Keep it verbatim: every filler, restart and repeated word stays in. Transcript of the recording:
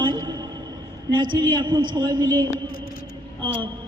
naturally এখন সবাই মিলে আহ,